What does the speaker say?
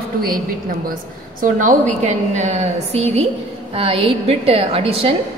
Two 8-bit numbers. So now we can see the 8-bit addition.